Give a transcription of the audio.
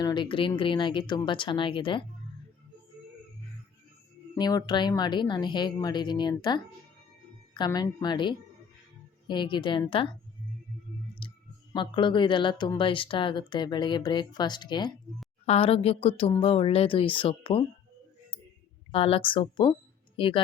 ನೋಡಿ, ಗ್ರೀನ್ ಗ್ರೀನಾಗಿ ತುಂಬ ಚೆನ್ನಾಗಿದೆ. ನೀವು ಟ್ರೈ ಮಾಡಿ, ನಾನು ಹೇಗೆ ಮಾಡಿದ್ದೀನಿ ಅಂತ ಕಮೆಂಟ್ ಮಾಡಿ ಹೇಗಿದೆ ಅಂತ. ಮಕ್ಳಿಗೂ ಇದೆಲ್ಲ ತುಂಬ ಇಷ್ಟ ಆಗುತ್ತೆ ಬೆಳಗ್ಗೆ ಬ್ರೇಕ್ಫಾಸ್ಟ್ಗೆ. ಆರೋಗ್ಯಕ್ಕೂ ತುಂಬ ಒಳ್ಳೆಯದು ಈ ಸೊಪ್ಪು, ಪಾಲಕ್ ಸೊಪ್ಪು. ಈಗ.